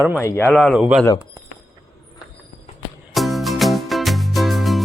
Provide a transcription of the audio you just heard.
શરમાઈ ગયા. હાલો હાલો, ઊભા થાવ.